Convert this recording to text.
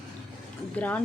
Grand.